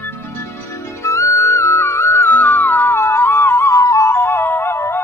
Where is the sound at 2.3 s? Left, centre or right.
Left.